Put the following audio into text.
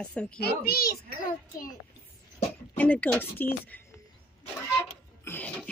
That's so cute. And these cookies. And the ghosties.